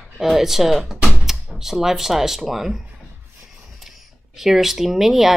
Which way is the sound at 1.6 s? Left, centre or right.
Centre.